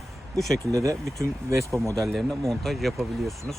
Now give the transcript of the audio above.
Bu şekilde de bütün Vespa modellerine montaj yapabiliyorsunuz.